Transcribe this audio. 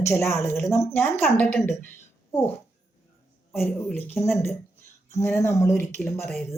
ചില ആളുകൾ ഞാൻ കണ്ടിട്ടുണ്ട്. ഓ, വിളിക്കുന്നുണ്ട്, അങ്ങനെ നമ്മൾ ഒരിക്കലും പറയരുത്.